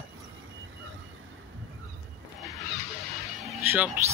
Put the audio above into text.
Shops.